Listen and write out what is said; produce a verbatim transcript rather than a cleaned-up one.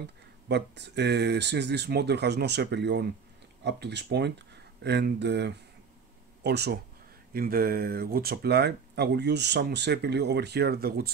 But uh, since this model has no sepali on up to this point, and uh, also in the wood supply, I will use some sepali over here, the wood.